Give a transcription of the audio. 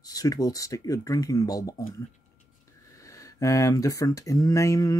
Suitable to stick your drinking bulb on. Different in name.